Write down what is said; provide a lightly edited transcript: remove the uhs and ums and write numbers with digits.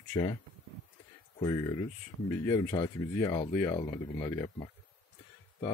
Koyuyoruz. Bir yarım saatimizi ya aldı ya almadı bunları yapmak. Daha